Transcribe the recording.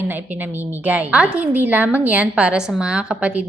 Na ipinamimigay. At hindi lamang yan para sa mga kapatid.